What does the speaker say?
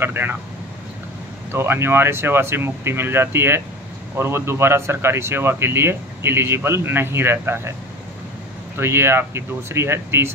कर देना, तो अनिवार्य सेवा से मुक्ति मिल जाती है और वो दोबारा सरकारी सेवा के लिए एलिजिबल नहीं रहता है। तो ये आपकी दूसरी है।